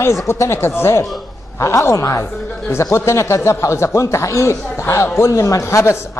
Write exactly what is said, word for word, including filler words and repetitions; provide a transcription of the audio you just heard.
إذا كنت أنا كذاب، حققوا معايا إذا كنت أنا كذاب، إذا كنت حقيقي حقق كل من حبس.